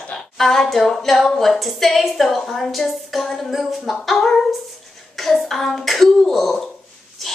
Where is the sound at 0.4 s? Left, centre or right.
Centre.